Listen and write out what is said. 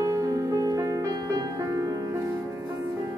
(no speech)